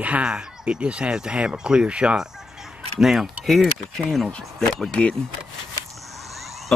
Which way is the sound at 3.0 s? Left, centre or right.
Centre.